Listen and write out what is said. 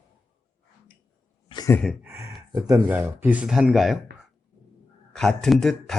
어떤가요? 비슷한가요? 같은 듯.